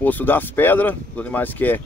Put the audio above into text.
Poço das Pedras, os animais que é.